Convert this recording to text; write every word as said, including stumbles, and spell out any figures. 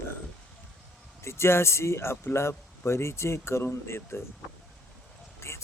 तिच्याशी आपला परिचय करून देतं. तीच.